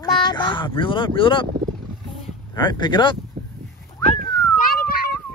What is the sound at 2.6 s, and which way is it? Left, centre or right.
Speech, centre.